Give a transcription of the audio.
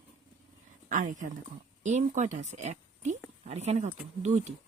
আর এখানে দেখো এম কয়টা আছে? একটি। আর এখানে কত? দুইটি।